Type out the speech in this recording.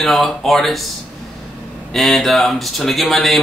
Artist, and I'm just trying to get my name.